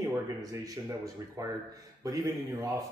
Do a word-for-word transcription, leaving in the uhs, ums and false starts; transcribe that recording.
Organization that was required, but even in your office.